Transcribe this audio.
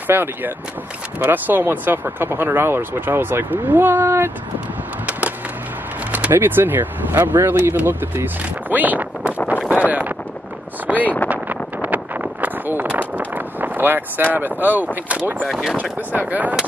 Found it yet, but I saw one sell for a couple hundred dollars, which I was like, what? Maybe it's in here. I've rarely even looked at these. Queen! Check that out. Sweet. Cool. Black Sabbath. Oh, Pink Floyd back here. Check this out, guys.